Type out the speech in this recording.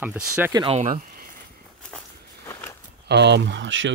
I'm the second owner. I'll show